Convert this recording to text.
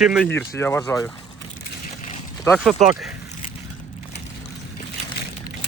Не гірший, я вважаю. Так що так.